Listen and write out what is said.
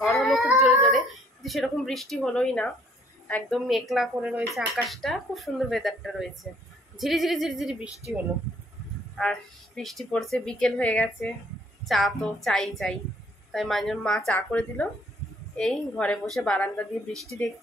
ঝড় হলো খুব জোরে জোরে, কিন্তু সেরকম বৃষ্টি হলোই না। একদম মেঘলা করে রয়েছে আকাশটা, খুব সুন্দর ওয়েদারটা রয়েছে। ঝিরি ঝিরি ঝিরি ঝিরি বৃষ্টি হলো, আর বৃষ্টি পড়ছে, বিকেল হয়ে গেছে, চা তো চাই চাই, তাই মা চা করে দিল। এই ঘরে বসে বারান্দা দিয়ে বৃষ্টি দেখছি।